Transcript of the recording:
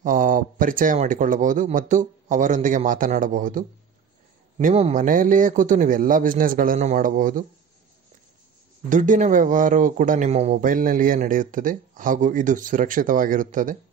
ಪರಿಚಯ ಮಾಡಿಕೊಳ್ಳಬಹುದು ಮತ್ತು ಅವರೊಂದಿಗೆ ಮಾತನಾಡಬಹುದು. ನಿಮ್ಮ ಮನೆಯಲ್ಲಿಯೇ ಕೂತು ನೀವೆಲ್ಲ ಬಿಸ್ನೆಸ್ಗಳನ್ನು ಮಾಡಬಹುದು. ದುಡ್ಡಿನ ವ್ಯವಹಾರವು ಕೂಡ ನಿಮ್ಮ ಮೊಬೈಲ್ನಲ್ಲಿಯೇ ನಡೆಯುತ್ತದೆ ಹಾಗೂ ಇದು ಸುರಕ್ಷಿತವಾಗಿರುತ್ತದೆ.